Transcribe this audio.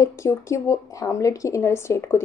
क्योंकि वो हैमलेट की इनर स्टेट को।